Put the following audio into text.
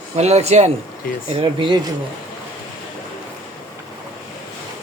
ময়লা রাখছেন? ঠিক আছে। এটা ভিজে দিব।